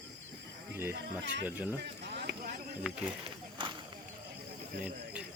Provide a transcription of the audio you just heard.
যে মাছ শিকার জন্য। এদিকে নেট।